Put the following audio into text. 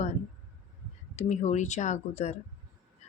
पण तुम्ही होळीच्या अगोदर.